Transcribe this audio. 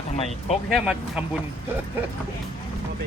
ทำไมเขาแค่มาทำบุญ